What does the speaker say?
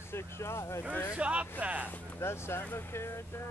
Sick shot right there. Who shot that? Does that sound okay right there?